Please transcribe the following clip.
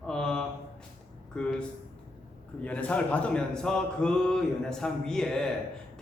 그 연회상을 받으면서 그 연회상 위에.